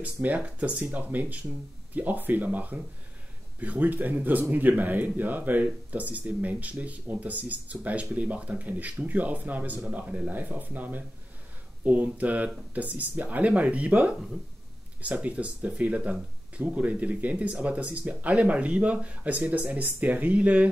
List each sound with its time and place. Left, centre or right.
0.0 s speech: right